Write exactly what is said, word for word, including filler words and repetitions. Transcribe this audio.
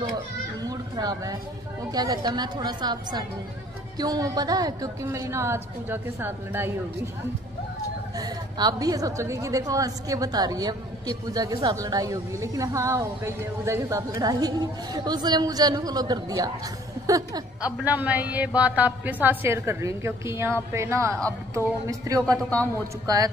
तो मूड खराब है, वो क्या कहता है मैं थोड़ा सा अपसेट हूँ। क्यों हूँ पता है? क्योंकि मेरी ना आज पूजा के साथ लड़ाई होगी। आप भी ये सोचोगे कि देखो हंस के बता रही है कि पूजा के साथ लड़ाई होगी, लेकिन हाँ हो गई है पूजा के साथ लड़ाई। उसने मुझे अनफॉलो कर दिया। अब ना मैं ये बात आपके साथ शेयर कर रही हूँ क्योंकि यहाँ पे ना अब तो मिस्त्रियों का तो काम हो चुका है।